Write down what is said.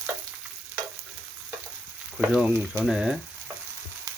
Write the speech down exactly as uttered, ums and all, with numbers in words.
고정 전에.